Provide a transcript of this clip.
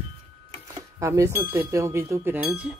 Ao mesmo tempo é um vídeo grande.